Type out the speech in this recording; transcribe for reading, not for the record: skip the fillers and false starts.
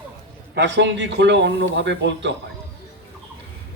প্রাসঙ্গিক হলেও অন্যভাবে বলতে হয়।